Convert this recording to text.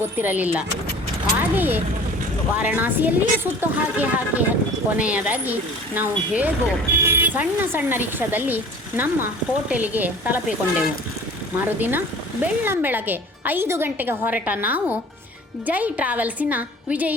ಗೊತ್ತಿರಲಿಲ್ಲ. ಹಾಗೆಯೇ ವಾರಣಾಸಿಯಲ್ಲಿಯೇ ಸುತ್ತು ಹಾಕಿ ಹಾಕಿ ಕೊನೆಯದಾಗಿ ನಾವು ಹೇಗೋ ಸಣ್ಣ ಸಣ್ಣ ರಿಕ್ಷಾದಲ್ಲಿ ನಮ್ಮ ಹೋಟೆಲಿಗೆ ತಲುಪಿಕೊಂಡೆವು. ಮರುದಿನ ಬೆಳ್ಳಂಬೆಳಗ್ಗೆ 5 ಗಂಟೆಗೆ ಹೊರಟ ನಾವು ಜೈ ಟ್ರಾವೆಲ್ಸಿನ ವಿಜಯ್.